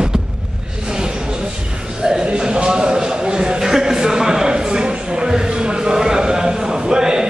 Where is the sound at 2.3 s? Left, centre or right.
Right.